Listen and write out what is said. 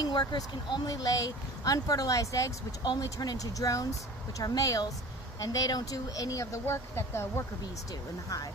Workers can only lay unfertilized eggs, which only turn into drones, which are males, and they don't do any of the work that the worker bees do in the hive.